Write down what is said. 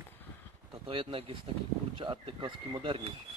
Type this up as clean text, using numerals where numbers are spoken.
To jednak jest taki kurczę art dekowski modernizm.